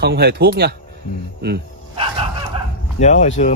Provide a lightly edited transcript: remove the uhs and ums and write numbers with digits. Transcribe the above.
Không hề thuốc nha. Ừ. Nhớ hồi xưa.